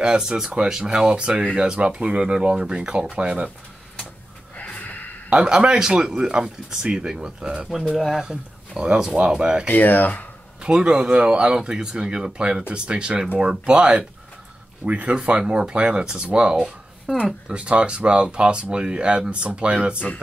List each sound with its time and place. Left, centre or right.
0.0 s speech: centre
4.6 s a sound: left
5.3 s speech: centre
8.0 s speech: centre
8.3 s speech: centre
9.7 s speech: left
10.6 s speech: centre
17.1 s speech: centre
17.5 s speech: right